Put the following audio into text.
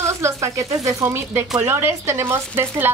Todos los paquetes de foamy de colores. Tenemos de este lado.